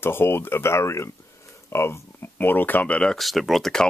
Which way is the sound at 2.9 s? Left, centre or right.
Left.